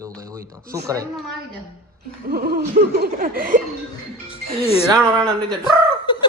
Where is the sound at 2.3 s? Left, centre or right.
Right.